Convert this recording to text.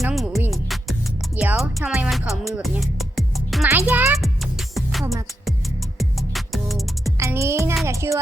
น้องหมูวิ่ง เดี๋ยวทำไมมันขอมือแบบเนี้ย หมายักษ์ โอ้มา โอ้อันนี้น่าจะชื่อว่า